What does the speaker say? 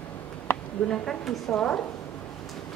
Gunakan visor.